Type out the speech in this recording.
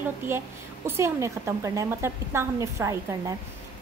होती है उसे हमने ख़त्म करना है, मतलब इतना हमने फ्राई करना है।